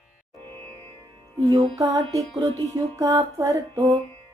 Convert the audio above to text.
युकातिकृत युकावर्तो.